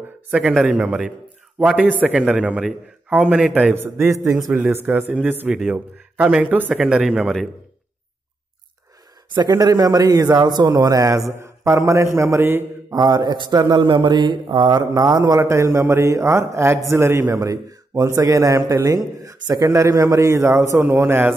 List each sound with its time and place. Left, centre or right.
0.3 s a man's voice: centre
3.7 s a man's voice: right
4.8 s speech: right
6.7 s speech: centre
9.5 s a man's voice: right
10.7 s a man's voice: right
12.9 s a man's voice: right